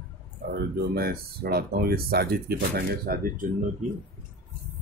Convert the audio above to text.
और जो मैं चढ़ाता हूँ ये साजिद की पतंग है, साजिद चुन्नू की।